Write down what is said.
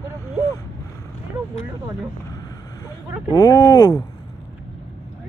그래, 오! 이러고 몰려다녀. 동그랗게. 오.